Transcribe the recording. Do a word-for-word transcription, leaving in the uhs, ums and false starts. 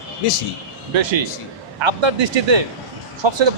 বেশি। বেশি। আপনার দৃষ্টিতে সবচেয়ে।